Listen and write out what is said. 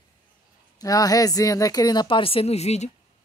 É uma resenha, né? Querendo aparecer nos vídeos.